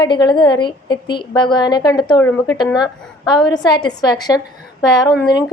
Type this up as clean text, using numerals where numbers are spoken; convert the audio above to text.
പടികൾ കയറി എത്തി ഭഗവാനെ കണ്ട് തൊഴുമ്പോൾ കിട്ടുന്ന ആ ഒരു സാറ്റിസ്ഫാക്ഷൻ വേറെ ഒന്നിനും.